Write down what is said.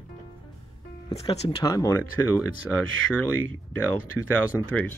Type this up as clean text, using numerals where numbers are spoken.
It's got some time on it too. It's Shirley Dell 2003.